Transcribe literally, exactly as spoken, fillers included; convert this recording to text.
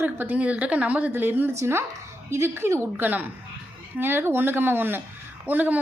இருக்குது பார்த்தீங்கன்னா, இதில் இருக்க நம்பர்ஸ் இதில் இருந்துச்சுன்னா இதுக்கு இது உட்கணம். எனக்கு ஒன்று கம்மா ஒன்று, ஒன்று கம்மா.